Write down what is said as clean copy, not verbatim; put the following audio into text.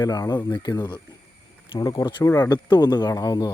ാണ് നിൽക്കുന്നത്. നമ്മുടെ കുറച്ചും കൂടെ അടുത്ത് വന്ന് കാണാവുന്നതാണ്.